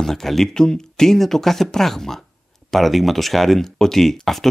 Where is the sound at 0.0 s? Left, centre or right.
Centre.